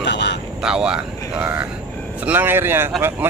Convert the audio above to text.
Tawa. Tawa. Nah, senang akhirnya.